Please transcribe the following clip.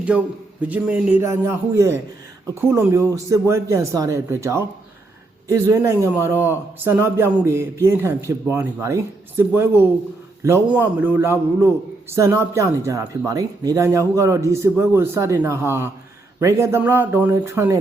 ချုပ်ဘင်ဂျမင်နေတန်ယာဟုရဲ့အခုလိုမျိုးစစ်ပွဲပြန်စတဲ့အတွက်ကြောင့်အစ္စရေးနိုင်ငံမှာတော့ဆန္ဒပြမှုတွေအပြင်းအထန်ဖြစ်ပွားနေပါတယ်။စစ်ပွဲကိုလုံးဝမလိုလားဘူးလို့ဆန္ဒပြနေကြတာဖြစ်ပါတယ်။နေတန်ယာဟုကတော့ဒီစစ်ပွဲကိုစတင်တာဟာအမေရိကန်သမ္မတဒေါ်နယ်ထရန့်နဲ့